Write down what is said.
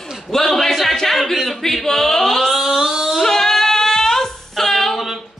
Welcome back to our channel, beautiful people.